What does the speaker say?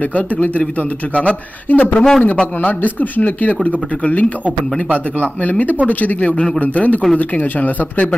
கருத்துக்களை தெரிவித்து வந்துட்டு இருக்காங்க. இந்த ப்ரோமோ நீங்க பார்க்கணும்னா டிஸ்கிரிப்ஷன்ல கீழே கொடுக்கப்பட்டிருக்க லிங்க் ஓபன் பண்ணி பார்த்துக்கலாம். மேலும் இது போன்ற செய்திகளை உடனுக்குடன் தெரிந்து கொள்வதற்கு எங்க சேனலை சப்ஸ்கிரைப்.